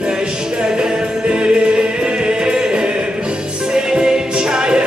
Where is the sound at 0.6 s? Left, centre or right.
Right.